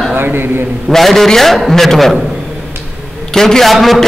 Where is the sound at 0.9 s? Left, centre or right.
Centre.